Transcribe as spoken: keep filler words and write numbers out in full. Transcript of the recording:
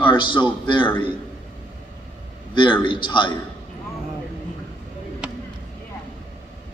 Are so very, very tired.